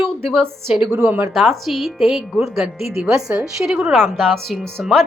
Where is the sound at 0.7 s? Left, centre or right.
Centre.